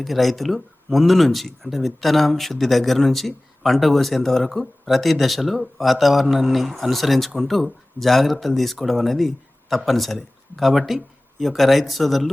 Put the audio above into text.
రైతులు ముందు నుంచి అంటే విత్తనం శుద్ధి దగ్గర నుంచి పంట కోసేంత వరకు ప్రతి దశలో వాతావరణాన్ని అనుసరించుకుంటూ జాగ్రత్తలు తీసుకోవడం అనేది తప్పనిసరి. కాబట్టి ఈ యొక్క రైతు సోదరులు.